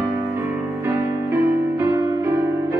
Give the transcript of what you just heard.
(no speech)